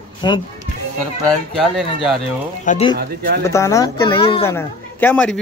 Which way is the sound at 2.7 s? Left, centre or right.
Left.